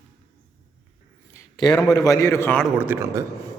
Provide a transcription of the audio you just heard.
കയറുമ്പോൾ ഒരു വലിയൊരു ഹാൾ കൊടുത്തിട്ടുണ്ട്.